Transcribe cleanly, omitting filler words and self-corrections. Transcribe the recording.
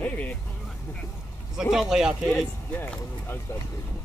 Maybe. He's like, don't lay out, Katie. Yeah, I was about to.